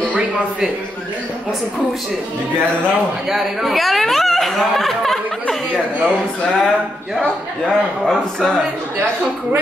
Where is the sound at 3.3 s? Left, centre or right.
Centre.